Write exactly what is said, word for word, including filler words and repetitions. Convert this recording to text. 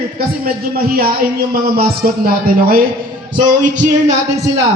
Kasi medyo mahiyain yung mga mascot natin, okay? So, i-cheer natin sila.